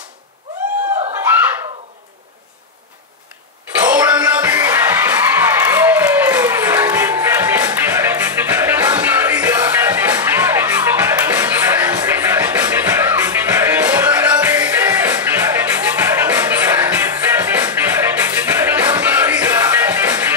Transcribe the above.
호랑나비.